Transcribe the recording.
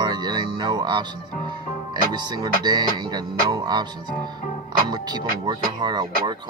It ain't no options. Every single day, ain't got no options. I'ma keep on working hard. I work